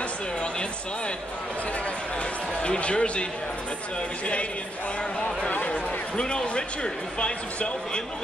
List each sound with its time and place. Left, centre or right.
2.6 s speech: left
5.7 s speech: centre